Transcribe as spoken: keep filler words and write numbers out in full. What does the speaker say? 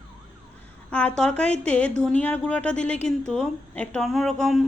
আর তরকারিতে ধনিয়ার গুঁড়াটা দিলে কিন্তু একটা অন্যরকম।